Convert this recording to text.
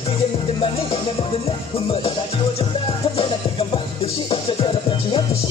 그대 믿음만이 내 모든 아픔을 다 지워준다. 언제나 그건 반드시 절대로 변치 않듯이.